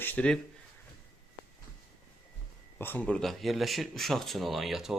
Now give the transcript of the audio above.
Yerləşdirib. Baxın, burada yerləşir uşaq üçün olan yataq.